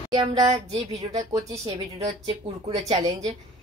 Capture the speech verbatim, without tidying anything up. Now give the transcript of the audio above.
আমরা যে ভিডিওটা করছি সেই ভিডিওটা হচ্ছে কুরকুরে চ্যালেঞ্জ।